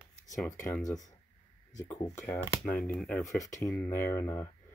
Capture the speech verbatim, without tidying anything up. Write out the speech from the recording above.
Same with Kenseth. He's a cool cat. nineteen or fifteen there and a.